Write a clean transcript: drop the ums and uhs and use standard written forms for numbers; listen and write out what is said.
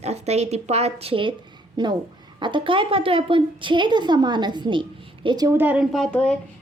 असता येते 5/9. आता काय पाहतोय आपण? छेद समान असणे. याचे उदाहरण पाहतोय.